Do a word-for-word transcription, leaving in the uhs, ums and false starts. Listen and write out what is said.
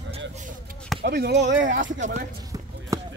Papi, no lo dejes, hace que aparezca.